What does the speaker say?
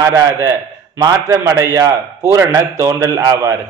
மாறாத மாற்றமடையா பூரண தோன்றல் ஆவார்கள்.